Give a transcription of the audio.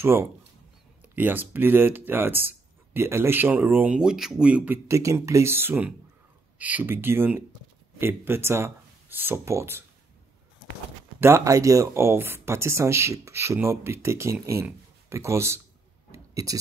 Well. He has pleaded that the election rerun, which will be taking place soon, should be given a better support. That idea of partisanship should not be taken in because it is.